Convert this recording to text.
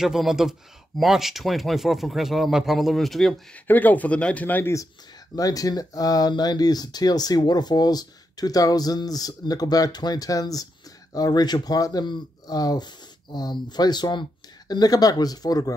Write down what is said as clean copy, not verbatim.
For the month of March 2024 from Chris, my apartment living room studio. Here we go for the 1990s, 1990s TLC Waterfalls, 2000s Nickelback, 2010s Rachel Platten, Fight Song, and Nickelback was Photograph.